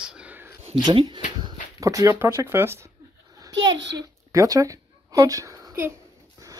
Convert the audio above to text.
Jimmy? Piotrek first. Pierwszy. Piotrek? Chodź. Ty.